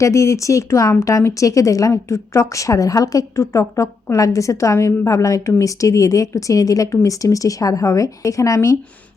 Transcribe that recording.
দিয়ে দিচ্ছি। একটু আমটা আমি চেখে দেখলাম একটু টক স্বাদের, হালকা একটু টক টক লাগতেছে, তো আমি ভাবলাম একটু মিষ্টি দিয়ে দিই, একটু চিনি দিলে একটু মিষ্টি মিষ্টি স্বাদ হবে। এখানে আমি